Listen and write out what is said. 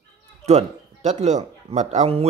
Chuẩn chất lượng mật ong.